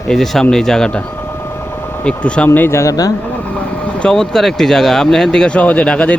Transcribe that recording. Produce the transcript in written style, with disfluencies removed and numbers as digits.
এই যে সামনে এই জায়গাটা, একটু সামনে এই জায়গাটা চমৎকার একটি জায়গা। আপনি এখান থেকে সহজে ঢাকা যেতে।